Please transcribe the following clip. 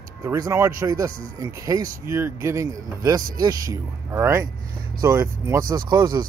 The reason I wanted to show you this is in case you're getting this issue, all right? So if once this closes,